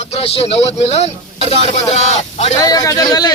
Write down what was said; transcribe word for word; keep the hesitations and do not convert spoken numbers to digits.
अकराशे नव्वद मिलन. आठ पंधरा. एक हजार झाले.